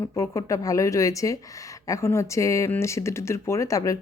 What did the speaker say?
প্রখরটা ভালোই রয়েছে। এখন হচ্ছে সিঁদুর টিঁদুর পরে তারপরে।